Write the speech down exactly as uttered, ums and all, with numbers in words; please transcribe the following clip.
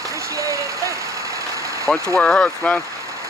Appreciate it. Thanks. Point to where it hurts, man.